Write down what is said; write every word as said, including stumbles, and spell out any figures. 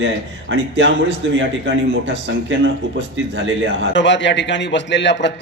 आहे आणि त्यामुळेच तुम्ही या ठिकाणी मोठ्या संख्येनं उपस्थित झालेले आहात. या ठिकाणी बसलेल्या प्रत्येक.